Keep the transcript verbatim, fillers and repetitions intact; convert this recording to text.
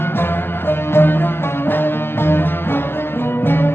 (no speech)